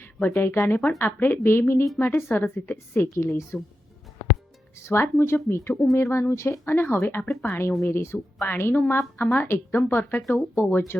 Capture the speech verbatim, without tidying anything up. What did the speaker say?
બટાકાને પણ આપણે બે મિનિટ માટે સરસ રીતે શેકી લઈશું. સ્વાદ મુજબ મીઠું ઉમેરવાનું છે અને હવે આપણે પાણી ઉમેરીશું. પાણીનું માપ આમાં એકદમ પરફેક્ટ હોવું બહુ જ.